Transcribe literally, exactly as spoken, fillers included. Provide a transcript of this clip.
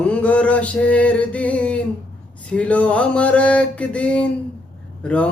রঙ্গরসের দিন ছিল আমার একদিন। রং।